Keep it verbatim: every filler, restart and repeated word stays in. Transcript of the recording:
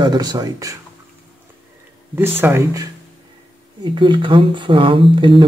Other side. This side it will come from pin.